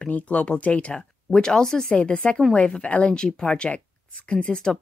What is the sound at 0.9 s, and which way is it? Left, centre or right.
Speech, centre.